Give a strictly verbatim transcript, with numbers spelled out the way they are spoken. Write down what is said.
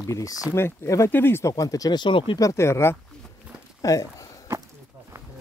Bellissime. E avete visto quante ce ne sono qui per terra? Eh.